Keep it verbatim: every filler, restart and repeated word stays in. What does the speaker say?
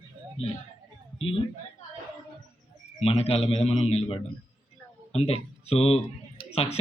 మన కాళ్ళ మీద మనం నిలబడ్డాం, అంతే. So success.